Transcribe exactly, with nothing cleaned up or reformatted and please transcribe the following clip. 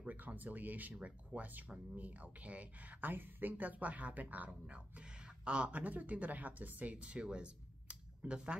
Reconciliation request from me, okay? I think that's what happened. I don't know. Uh, another thing that I have to say too is the fact